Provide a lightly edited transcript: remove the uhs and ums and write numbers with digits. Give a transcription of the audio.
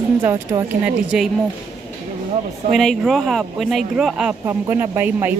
Za watoto wa kina DJ Mo. When I grow up, I'm gonna buy my